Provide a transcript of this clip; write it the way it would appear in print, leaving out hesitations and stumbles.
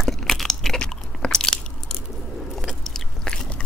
(no speech)